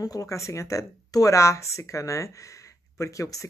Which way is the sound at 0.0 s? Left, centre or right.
Left.